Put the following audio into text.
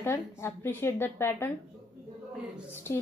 Appreciate that pattern. Still.